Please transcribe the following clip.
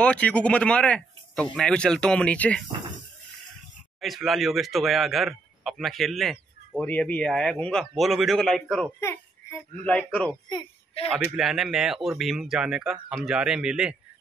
ओ चीकू को मत मारे। तो मैं भी चलता हूँ नीचे। इस फिलहाल योगेश तो गया घर अपना खेलने, और ये अभी आया गूंगा। बोलो वीडियो को लाइक करो, लाइक करो। अभी प्लान है मैं और भीम जाने का, हम जा रहे हैं मेले।